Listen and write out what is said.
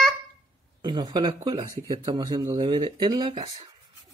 Y no fue a la escuela, así que estamos haciendo deberes en la casa.